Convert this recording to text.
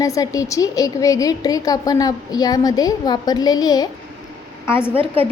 साठीची एक वेगळी ट्रिक आपण यामध्ये वापरलेली आहे. आजवर कधी.